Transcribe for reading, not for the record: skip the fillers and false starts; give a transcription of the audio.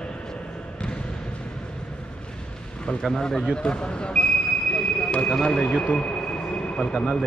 Para el canal de YouTube. Para el canal de YouTube. Para el canal de